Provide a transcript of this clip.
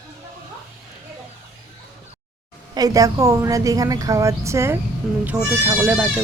এই দেখো অরুণাদি এখানে খাওয়াচ্ছে ছোটো ছাগলের বাচ্চা।